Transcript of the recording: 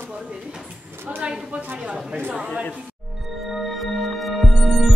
अगाडिको पछाडि।